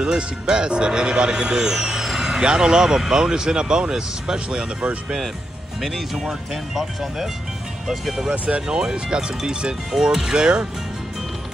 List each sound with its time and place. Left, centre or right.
0.0 s speech: centre
5.8 s speech: centre
8.5 s speech: right